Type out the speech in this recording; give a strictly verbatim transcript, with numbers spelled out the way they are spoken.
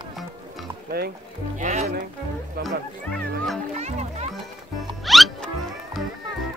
Neng, ya. Neng, pelan-pelan.